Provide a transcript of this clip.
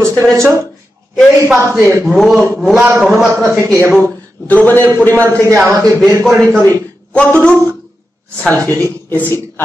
বুঝতে পেরেছো? এই পাত্রের মোলার ঘনমাত্রা থেকে এবং দ্রবণের পরিমাণ থেকে আমাকে বের করে নিতে হবে কতটুকু সালফিউরিক অ্যাসিড।